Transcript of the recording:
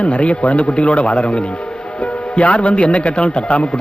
நிறைய குழந்தை குட்டிகளோட வாழறவங்க நீங்க. யார் வந்து என்ன கேட்டாலும் தட்டாம.